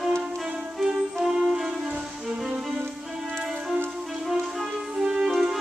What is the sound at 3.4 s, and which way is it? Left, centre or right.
Music, centre.